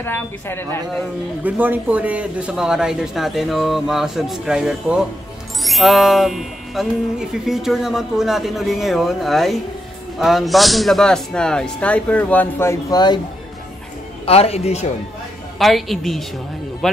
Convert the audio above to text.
Umpisa na natin. Good morning po ulit doon sa mga riders natin o mga subscriber po. Ang i-feature naman po natin uli ngayon ay ang bagong labas na Sniper 155 R Edition. R Edition.